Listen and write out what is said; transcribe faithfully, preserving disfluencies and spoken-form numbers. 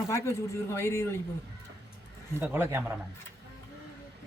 பாக்கி வச்சு குடிச்சிருக்கோம், வயிறு ஈறு வலிக்கு போகுது. இந்த கொலை கேமராமேன்.